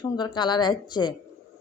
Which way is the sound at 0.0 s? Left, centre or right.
Centre.